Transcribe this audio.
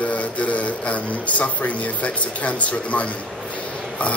that are suffering the effects of cancer at the moment.